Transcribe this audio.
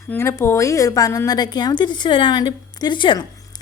ഇങ്ങനെ പോയി ഒരു 11:30 ആകുമ്പോൾ തിരിച്ചു വരാൻ വേണ്ടി തിരിച്ചു വന്നു.